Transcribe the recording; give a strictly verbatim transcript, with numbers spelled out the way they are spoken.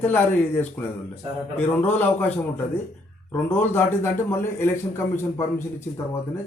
Lorry చేసుకునేది ఉండే. ఈ రెండు రోజులు అవకాశం ఉంటుంది. రెండు రోజులు దాటిందంటే మళ్ళీ election commission permission ఇచ్చిన తర్వాతనే.